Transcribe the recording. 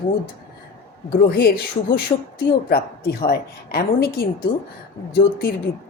বুধ গ্রহের শুভ শক্তিও প্রাপ্তি হয়, এমনই কিন্তু জ্যোতির্বিদ্যা।